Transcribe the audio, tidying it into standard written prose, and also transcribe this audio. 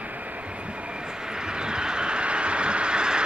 (no speech)